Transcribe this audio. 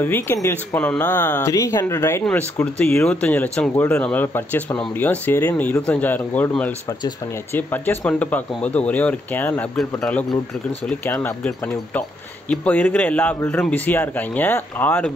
Weekend deals போனோம்னா 300 right medals கொடுத்து 25 லட்சம் கோல்டு நம்மளால் பர்ச்சேஸ் பண்ண முடியும். சரின்னு 25,000 gold medals purchase பண்ணியாச்சு. பர்ச்சேஸ் பண்ணிட்டு பார்க்கும்போது ஒரே ஒரு can upgrade பண்ணுற அளவுக்கு லூட் இருக்குன்னு சொல்லி can upgrade பண்ணி விட்டோம். இப்போ இருக்கிற எல்லா பில்டரும் பிஸியாக இருக்காங்க. 6.